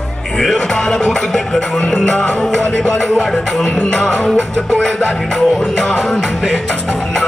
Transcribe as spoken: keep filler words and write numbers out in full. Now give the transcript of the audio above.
ఏ పాలబూతు దగ్గరున్నా volleyball ఆడుతున్నా, వచ్చిపోయే దారిలో ఉన్నా నిన్నే చూస్తున్నా.